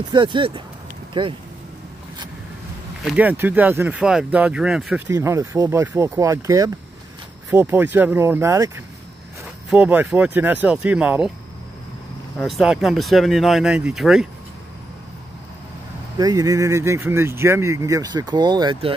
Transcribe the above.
That's it. Okay. Again, 2005 Dodge Ram 1500 4x4 quad cab, 4.7 automatic, 4x4, it's an SLT model. Stock number 7993. Okay, you need anything from this gem, you can give us a call at